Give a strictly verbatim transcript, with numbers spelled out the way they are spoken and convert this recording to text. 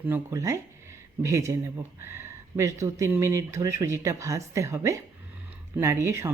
গোলায় ভেজে নেব। বেশ দু তিন মিনিট ধরে সুজিটা ভাজতে হবে, নাড়িয়ে।